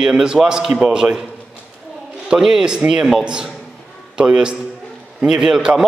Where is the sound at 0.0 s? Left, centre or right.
Centre.